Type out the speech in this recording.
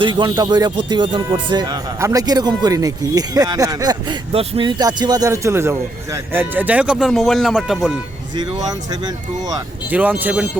2 ঘন্টা বইরা প্রতিবেদন করছে। আমরা কিরকম করি নাকি? 10 মিনিট আছি, বাজারে চলে যাব। যাই হোক, আপনার মোবাইল নাম্বারটা বলেন। 01721। 017।